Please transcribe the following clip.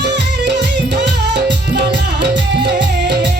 গাইথা মালা রে।